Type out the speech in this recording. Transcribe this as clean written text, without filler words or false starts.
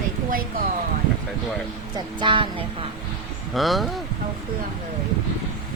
ส่ถ้วยก่อน ใส่ถ้วย จัดจ้านเลยค่ะ เข้าเครื่องเลย